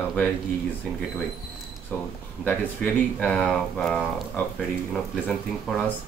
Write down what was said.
where he is in Gateway. So that is really a very pleasant thing for us.